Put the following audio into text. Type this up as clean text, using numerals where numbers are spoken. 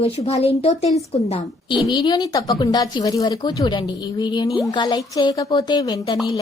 శుభాలేంటో తెలుసుకుందాం. ఈ వీడియోని తప్పకుండా చివరి వరకు చూడండి. ఈ వీడియోని ఇంకా లైక్ చేయకపోతే వెంటనే